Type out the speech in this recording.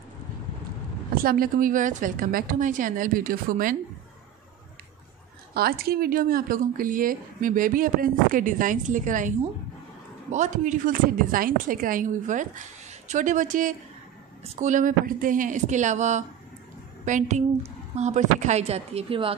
अस्सलाम वालेकुम viewers, welcome back to my channel Beauty of Women. आज की वीडियो में आप लोगों के लिए मैं बेबी एप्रन्स के डिज़ाइंस लेकर आई हूँ। बहुत ब्यूटीफुल से डिज़ाइंस लेकर आई हूँ व्यूअर्स। छोटे बच्चे स्कूलों में पढ़ते हैं, इसके अलावा पेंटिंग वहाँ पर सिखाई जाती है, फिर।